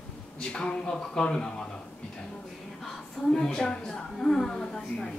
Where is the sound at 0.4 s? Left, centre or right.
Centre.